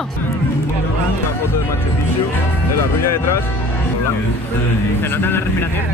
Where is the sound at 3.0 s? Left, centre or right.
Left.